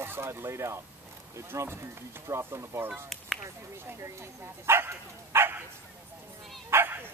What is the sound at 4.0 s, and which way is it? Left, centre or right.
Speech, right.